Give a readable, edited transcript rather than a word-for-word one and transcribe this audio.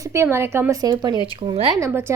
ரெசிபியை மறக்காமல் சேவ் பண்ணி வச்சுக்கோங்க. நம்ம.